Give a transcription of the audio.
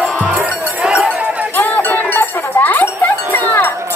両軍祭り大スタート。